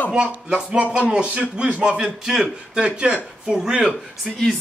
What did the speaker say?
Moi, laisse-moi prendre mon shit, oui, je m'en viens de kill. T'inquiète, for real, c'est easy.